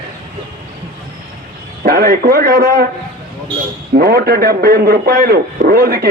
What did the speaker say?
చాలా ఎక్కువ కదా. 178 రూపాయలు రోజుకి.